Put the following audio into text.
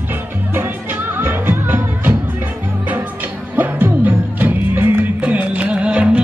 तुम तीर चलाना।